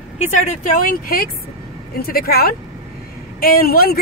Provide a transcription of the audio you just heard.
He started throwing picks into the crowd, and one